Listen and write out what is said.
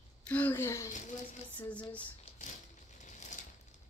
Okay, where's my scissors?